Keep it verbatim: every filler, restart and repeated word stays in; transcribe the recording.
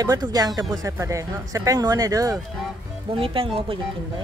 เบิดทุกอย่างแต่บ่ใส่ปลาแดกเนาะใส่แป้งนัวแน่เด้อ บ่มีแป้งนัวบ่อยากกินเลย